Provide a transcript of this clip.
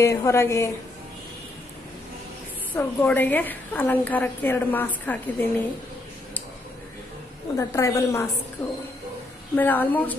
ಹೊರಗೆ. ಸೊ ಗೋಡೆಗೆ ಅಲಂಕಾರಕ್ಕೆ ಎರಡು ಮಾಸ್ಕ್ ಹಾಕಿದ್ದೀನಿ, ಒಂದು ಟ್ರೈಬಲ್ ಮಾಸ್ಕ್. ಆಮೇಲೆ ಆಲ್ಮೋಸ್ಟ್.